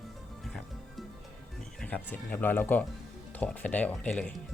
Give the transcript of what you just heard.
นะครับ นี่นะครับเสร็จเรียบร้อยแล้วก็ถอดแฟลชไดรฟ์ออกได้เลย